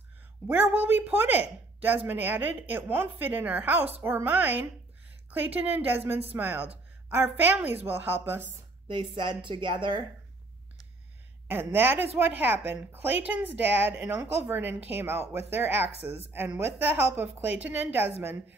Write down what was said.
Where will we put it? Desmond added. It won't fit in our house or mine. Clayton and Desmond smiled. Our families will help us, they said together. And that is what happened. Clayton's dad and Uncle Vernon came out with their axes, and with the help of Clayton and Desmond,